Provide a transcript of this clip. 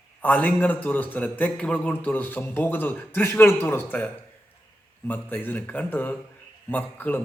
ಆಲಿಂಗನ ತೋರಿಸ್ತಾರೆ, ತೆಕ್ಕಿ ಬಳ್ಕೊಂಡು ತೋರಿಸ್, ಸಂಭೋಗದ ದೃಶ್ಯಗಳು ತೋರಿಸ್ತಾರೆ. ಮತ್ತು ಇದನ್ನು ಕಂಡು ಮಕ್ಕಳ.